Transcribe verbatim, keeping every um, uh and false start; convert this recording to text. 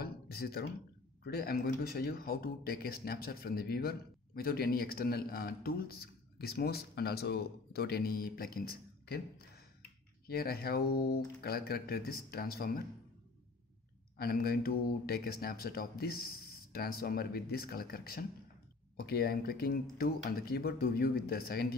This is Tarun. Today I am going to show you how to take a snapshot from the viewer without any external uh, tools, gizmos, and also without any plugins. Okay, here I have color corrected this transformer and I'm going to take a snapshot of this transformer with this color correction. Okay, I am clicking two on the keyboard to view with the second.